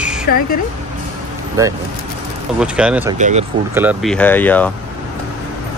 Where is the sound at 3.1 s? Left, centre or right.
Right.